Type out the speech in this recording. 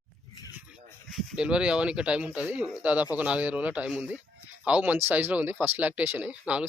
Delivery అవ్వడానికి time ఉంటుంది. దాదాపు ఒక 4-5 రోజుల టైం ఉంది. ఆవు మంచి సైజులో ఉంది. First lactation. నాలుగు.